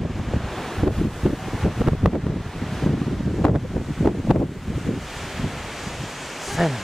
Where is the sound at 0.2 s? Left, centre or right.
Centre.